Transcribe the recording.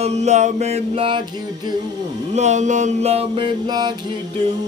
Love me like you do, la la love me like you do.